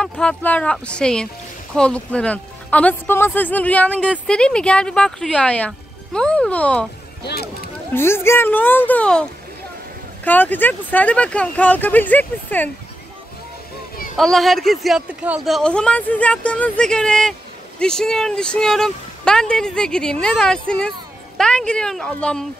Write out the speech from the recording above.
Patlar şeyin, kollukların. Ama spa masajını Rüya'nın göstereyim mi? Gel bir bak Rüya'ya. Ne oldu? Rüzgar ne oldu? Kalkacak mısın? Hadi bakalım, kalkabilecek misin? Allah, herkes yattı kaldı. O zaman siz yattığınıza göre düşünüyorum. Ben denize gireyim. Ne dersiniz? Ben giriyorum. Allah'ım.